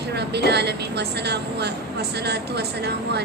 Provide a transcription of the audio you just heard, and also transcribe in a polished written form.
Rabbil Alamin. Wassalamu wassalatu wassalamu.